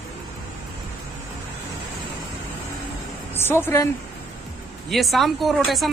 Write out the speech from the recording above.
So friend, ये शाम को रोटेशन।